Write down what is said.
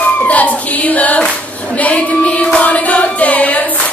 But that tequila making me wanna go dance.